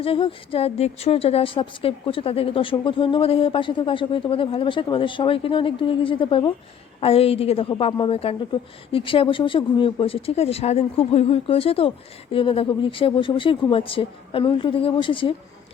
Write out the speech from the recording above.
যাই হোক, যারা দেখছো, যারা সাবস্ক্রাইব করছো তাদেরকে তো অসংখ্য ধন্যবাদ। এভাবে পাশে থেকে আশা করি তোমাদের ভালোবাসা তোমাদের সবাইকে নিয়ে অনেক দূরে এগিয়ে যেতে পারবো। আর এইদিকে দেখো বাপ মামের কাণ্ড, একটু রিক্সায় বসে বসে ঘুমিয়ে পড়েছে, ঠিক আছে। সারাদিন খুব হৈ হৈ করেছে তো, এই জন্য দেখো রিক্সায় বসে বসেই ঘুমাচ্ছে। আমি উল্টো দিকে বসেছি।